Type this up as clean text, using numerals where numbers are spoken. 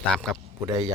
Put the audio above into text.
ตามครับผู้ใดอยาก